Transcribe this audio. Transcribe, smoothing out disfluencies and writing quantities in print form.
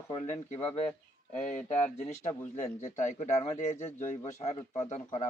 করলেন, কিভাবে এটার জিনিসটা বুঝলেন যে ট্রাইকোডার্মা দিয়ে যে জৈব সার উৎপাদন করা।